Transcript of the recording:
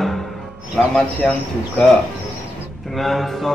Selamat siang juga. Dengan